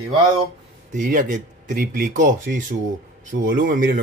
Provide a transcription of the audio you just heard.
Elevado, te diría que triplicó, ¿sí? Su volumen. Miren lo